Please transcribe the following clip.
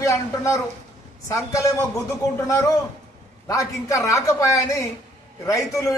అంటున్నారు, సంకలేమో గుద్దుకుంటున్నారు, నాకు ఇంకా రాకపోయాని రైతులు.